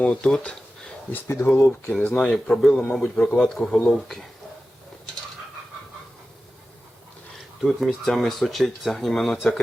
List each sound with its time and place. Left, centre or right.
0.0 s speech: centre
1.5 s speech: left
1.9 s speech: centre
7.6 s speech: centre